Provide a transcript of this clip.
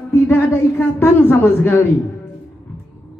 Tidak ada ikatan sama sekali.